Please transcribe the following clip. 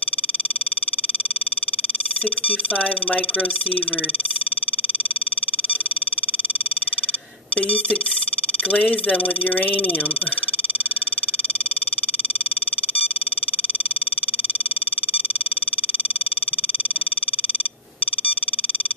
65 microsieverts. They used to glaze them with uranium.